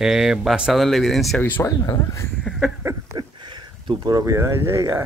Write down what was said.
Basado en la evidencia visual, ¿verdad? Tu propiedad llega.